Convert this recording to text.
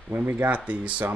when we got these. So I'm